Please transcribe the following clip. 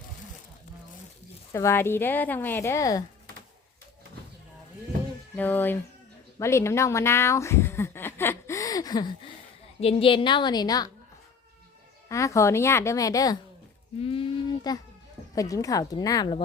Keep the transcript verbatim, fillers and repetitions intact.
สวัสดีเด้อทางแม่เด้อ โดย มาลินน้ำนองมะนาว เย็นๆเนาะวันนี้เนาะ อ่าขออนุญาตเด้อแม่เด้อ อืมจ้ะเพิ่นกินข้าวกินน้ำแล้วบ่